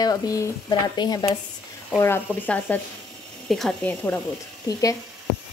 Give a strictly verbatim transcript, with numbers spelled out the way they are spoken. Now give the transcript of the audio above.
अभी बनाते हैं बस, और आपको भी साथ साथ दिखाते हैं थोड़ा बहुत, ठीक है।